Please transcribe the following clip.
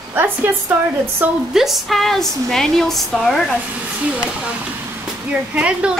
Let's get started. So this has manual start, as you can see, like your handle.